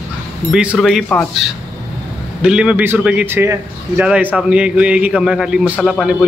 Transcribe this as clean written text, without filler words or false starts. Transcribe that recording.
20 रुपये की 5, दिल्ली में 20 रुपये की 6 है, ज़्यादा हिसाब नहीं है, एक ही कम है खाली मसाला पानीपुरी।